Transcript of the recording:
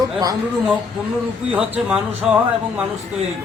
পূর্ণরূপই হচ্ছে মানুষ হওয়া এবং মানুষ তৈরি।